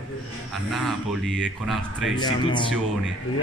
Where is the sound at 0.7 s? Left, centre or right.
Centre.